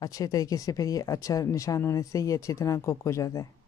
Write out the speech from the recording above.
अच्छे तरीके से फिर ये अच्छा निशान होने से ये अच्छी तरह कुक हो जाता है।